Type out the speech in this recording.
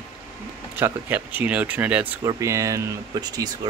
Chocolate Cappuccino, Trinidad Scorpion, Butch T.